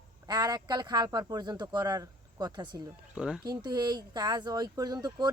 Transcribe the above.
আর এককাল খালপাড় পর্যন্ত করার কথা ছিল, কিন্তু এই কাজ ওই পর্যন্ত।